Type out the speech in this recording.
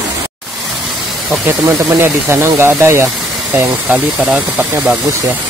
Oke teman-teman ya, di sana nggak ada ya. Sayang sekali, padahal tempatnya bagus ya.